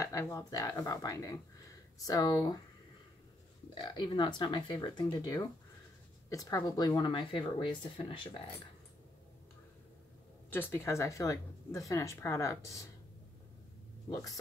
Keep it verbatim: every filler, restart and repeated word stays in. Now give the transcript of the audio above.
I love that about binding. So even though it's not my favorite thing to do, it's probably one of my favorite ways to finish a bag. Just because I feel like the finished product looks